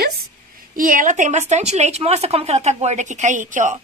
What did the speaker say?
E ela tem bastante leite. Mostra como que ela tá gorda aqui, Kaique, ó.